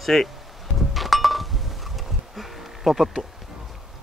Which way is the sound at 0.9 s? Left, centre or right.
Centre.